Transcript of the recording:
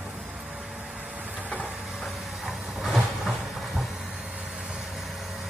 (no speech)